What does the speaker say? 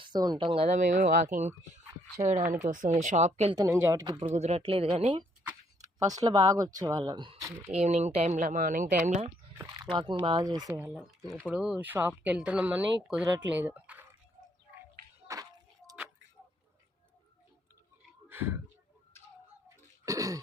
వస్తూ ఉంటాం కదా మేము వాకింగ్ చేయడానికి వస్తుంది. షాప్కి వెళ్తున్నాం కాబట్టి ఇప్పుడు కుదరట్లేదు, కానీ ఫస్ట్లో బాగా వచ్చేవాళ్ళం. ఈవినింగ్ టైంలో, మార్నింగ్ టైంలో వాకింగ్ బాగా చేసేవాళ్ళం. ఇప్పుడు షాప్కి వెళ్తున్నామని కుదరట్లేదు.